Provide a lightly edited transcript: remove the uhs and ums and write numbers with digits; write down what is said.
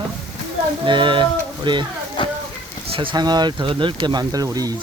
네, 우리 세상을 더 넓게 만들 우리.